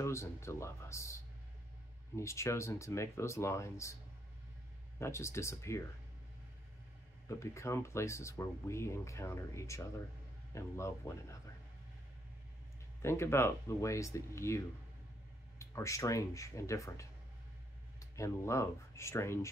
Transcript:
Chosen to love us. And he's chosen to make those lines not just disappear, but become places where we encounter each other and love one another. Think about the ways that you are strange and different, and love strange.